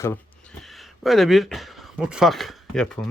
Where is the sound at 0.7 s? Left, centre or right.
Centre.